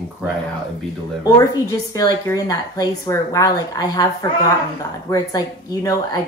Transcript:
Cry out and be delivered. Or if you just feel like you're in that place where, wow, like I have forgotten God, where it's like, you know,